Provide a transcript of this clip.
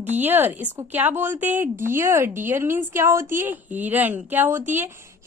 Dear, इसको क्या बोलते हैं? Dear. Dear means क्या होती है? हिरण। क्या होती है?